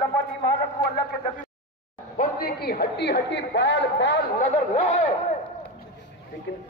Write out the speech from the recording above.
ईमान रखो अल्लाह के नबी बंदी की हड्डी हड्डी बाल बाल नजर न हो, लेकिन।